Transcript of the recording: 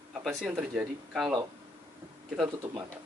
Apa sih yang terjadi kalau kita tutup mata?